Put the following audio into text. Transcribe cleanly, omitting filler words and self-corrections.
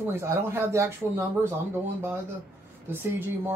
I don't have the actual numbers. I'm going by the CGMart.